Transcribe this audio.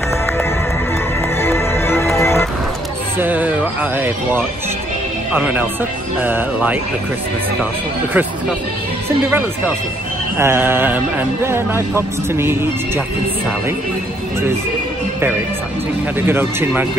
So I've watched Anna and Elsa, Light the Christmas Castle, Cinderella's Castle. And then I popped to meet Jack and Sally, which was very exciting. Had a good old chinwag.